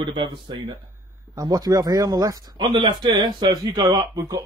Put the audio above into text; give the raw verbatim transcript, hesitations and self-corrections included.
Would have ever seen it. And what do we have here on the left? On the left here, so if you go up, we've got